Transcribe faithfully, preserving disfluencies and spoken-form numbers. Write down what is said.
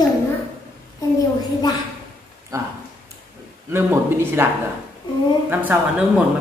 Trường á, em đi bằng xe đạp. À, lớp một mới đi xe đạp rồi à? Ừ. Năm sau là lớp một.